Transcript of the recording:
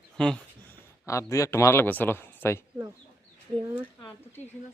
আর দুই একটা মারা লাগবে, চলো যাই।